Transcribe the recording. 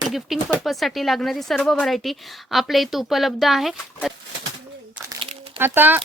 Gifting पर्पजसाठी लागणारी सर्व variety आपल्या इथं उपलब्ध आहे. तर आता.